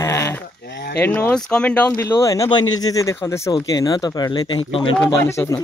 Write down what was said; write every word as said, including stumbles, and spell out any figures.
हेर्नुहोस्, comment down below होइन, बहिनीले जे जे देखाउँदैछ हो कि होइन, तपाईँहरूले त्यहीँ कमेन्टमा भन्नु सक्नु।